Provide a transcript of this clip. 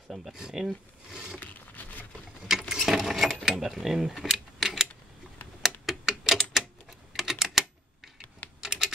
Thumb button in. Thumb button in.